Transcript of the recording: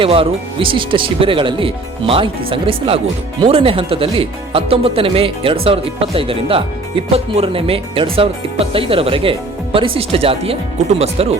ವಾರು ವಿಶಿಷ್ಟ ಶಿಬಿರಗಳಲ್ಲಿ ಮಾಹಿತಿ ಸಂಗ್ರಹಿಸಲಾಗುವುದು. ಮೂರನೇ ಹಂತದಲ್ಲಿ 19ನೇ ಮೇ 2025ರಿಂದ 23ನೇ ಮೇ 2025ರವರೆಗೆ ಪರಿಶಿಷ್ಟ ಜಾತಿಯ ಕುಟುಂಬಸ್ಥರು.